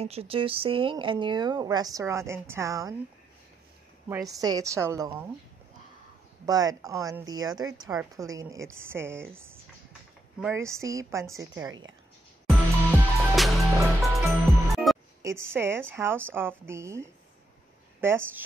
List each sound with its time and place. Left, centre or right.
0.0 s a woman's voice: right
4.1 s a woman's voice: centre
6.4 s a woman's voice: centre
12.4 s music: centre
15.2 s a woman's voice: centre